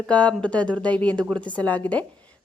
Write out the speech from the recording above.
ಮೃತ ದುರ್ದೈವಿ ಎಂದು ಗುರುತಿಸಲಾಗಿದೆ.